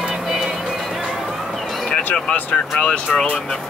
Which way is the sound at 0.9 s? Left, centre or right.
Centre.